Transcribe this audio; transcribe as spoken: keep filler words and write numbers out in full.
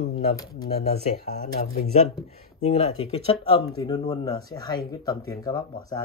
Là, là, là rẻ, là bình dân, nhưng lại thì cái chất âm thì luôn luôn là sẽ hay cái tầm tiền các bác bỏ ra.